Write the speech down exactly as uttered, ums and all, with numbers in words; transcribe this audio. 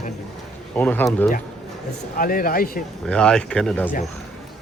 Ohne Handel? Ja, das ist alle Reiche. Ja, ich kenne das Ja. doch.